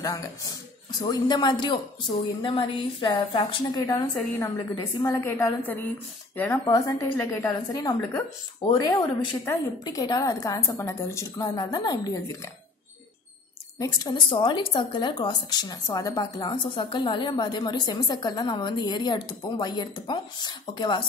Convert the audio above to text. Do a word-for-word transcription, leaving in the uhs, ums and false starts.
சொல்கிறாங்க. ஸோ இந்த மாதிரி, ஸோ எந்த மாதிரி ஃப்ராக்ஷனை கேட்டாலும் சரி, நம்மளுக்கு டெசிமலை கேட்டாலும் சரி, இல்லைன்னா பர்சன்டேஜில் கேட்டாலும் சரி, நம்மளுக்கு ஒரே ஒரு விஷயத்த எப்படி கேட்டாலும் அதுக்கு ஆன்சர் பண்ண தெரிஞ்சிருக்கணும். அதனால தான் நான் இப்படி எழுதியிருக்கேன். நெக்ஸ்ட் வந்து solid circular cross section. So அதை பார்க்கலாம். ஸோ சர்க்கிள்னாலே நம்ம அதே மாதிரி செமி சர்க்கிள் தான் நம்ம வந்து ஏரியா எடுத்துப்போம், ஒய் எடுத்துப்போம், ஓகேவா?